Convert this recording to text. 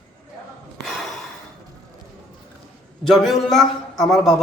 জবিউল্লাহ আমার বাবা।